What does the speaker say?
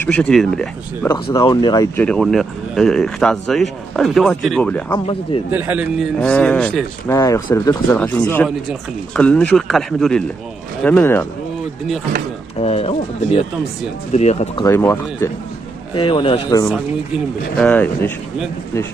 Bac ad tirid mliḥ. Mara txezzred ɣa wenni ɣa yeǧǧan, ɣa wenni ktar zzayec, lebda wa tettiri bu mliḥ. Ɛemmas ad tirid mliḥ. Lḥala nnefsiya mec. Ma ixeṣṣ lebda txezzred ɣa ci n ijjen qell-nnec u yeqqar lḥemdu lillah. Fehmed niɣ lla? U ddunya qa ddunya tameẓyant. Ddunya qa teqḍa, ma wa tqeṭṭiɛ. Iwa, niɣ. Iwa, nican. Nican.